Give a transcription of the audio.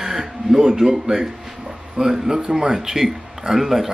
No joke, like, look at my cheek. I look like